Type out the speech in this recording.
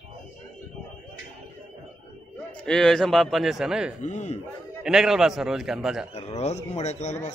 ఈ వ్యవసాయం బాగా పనిచేస్తాను. ఎన్ని ఎకరాలు బాగా సార్ రోజుకి అందాజా? రోజుకు 3 ఎకరాలు.